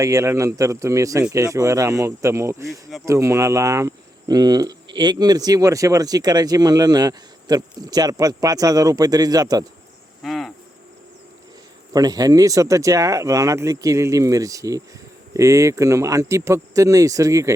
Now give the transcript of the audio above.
गेल्यानंतर तुम्ही संकेश्वर अमुक तमुक तुम्हाला एक मिरची वर्षभरची करायची म्हणलं ना तर 4-5 5,000 रुपये तरी जातात. पण ह्यांनी स्वतःच्या रानातली केलेली मिरची एक नंबर आणि ती फक्त नैसर्गिक आहे.